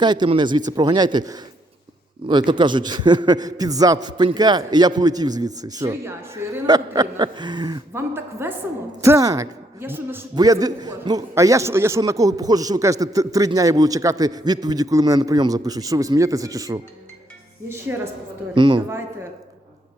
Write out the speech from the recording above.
Мене звідси, проганяйте, як то кажуть, під зад пенька, і я полетів звідси. Все. Що я, що Ірина Петрівна. Вам так весело? Так. Я що, на Бо я ну, а я що на кого похожу, що ви кажете, 3 дня я буду чекати відповіді, коли мене на прийом запишуть. Що ви смієтеся чи що? Я ще раз повторюю, Ну. давайте.